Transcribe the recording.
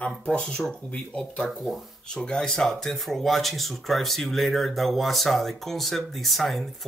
And processor could be octa-core. So guys, thanks for watching. Subscribe. See you later. That was the concept design.